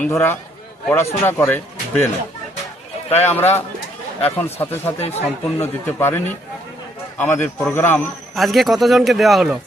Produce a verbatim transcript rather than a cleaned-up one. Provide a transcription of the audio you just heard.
অন্ধরা পড়াশোনা করে বেলে। তাই আমরা এখন সাথে সাথে সম্পূর্ণ দিতে পারিনি আমাদের প্রোগ্রাম। আজকে কতজনকে দেওয়া হলো?